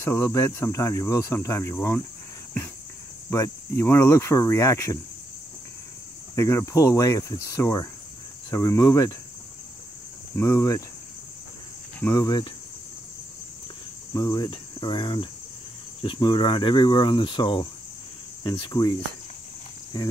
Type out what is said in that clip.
A little bit. Sometimes you will, sometimes you won't. But you want to look for a reaction. They're going to pull away if it's sore. So we move it, move it, move it, move it around. Just move it around everywhere on the sole and squeeze. And